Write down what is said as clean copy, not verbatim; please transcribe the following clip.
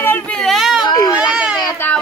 El video.